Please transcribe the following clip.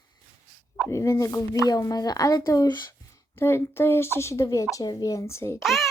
I będę go wbijał mega, ale to już, to jeszcze się dowiecie więcej.